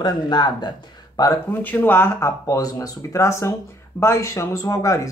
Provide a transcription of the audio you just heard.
Nada. Para continuar, após uma subtração, baixamos o algarismo.